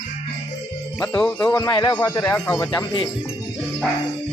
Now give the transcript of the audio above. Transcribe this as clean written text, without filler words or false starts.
มาถูถูกันไหมแล้วพอจะได้เอาเข้าประจำที่